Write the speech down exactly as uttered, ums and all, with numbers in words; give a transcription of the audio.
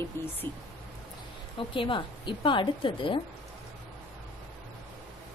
B C. ஓகேவா? இப்போ அடுத்தது.